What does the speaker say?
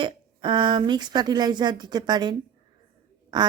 Mix fertiliser দিতে পারেন। আর